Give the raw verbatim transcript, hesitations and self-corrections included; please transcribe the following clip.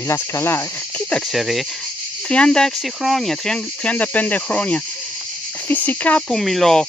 Μιλάς καλά. Κοίταξε ρε, τριάντα έξι χρόνια, τριάντα πέντε χρόνια. Φυσικά που μιλώ.